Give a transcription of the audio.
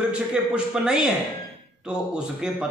वृक्ष के पुष्प नहीं है तो उसके।